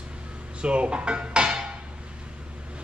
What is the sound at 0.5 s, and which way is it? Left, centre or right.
Dishes, right.